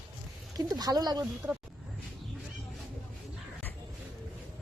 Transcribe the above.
কিন্তু ভালো লাগলো ধুতরা।